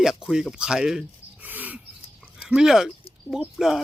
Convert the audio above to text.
อยากคุยกับใคร ไม่อยากพบหน้า